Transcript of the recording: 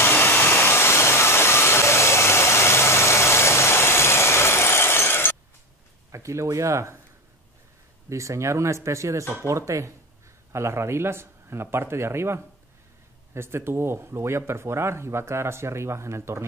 Aquí le voy a diseñar una especie de soporte a las radilas en la parte de arriba. Este tubo lo voy a perforar y va a quedar hacia arriba en el tornillo.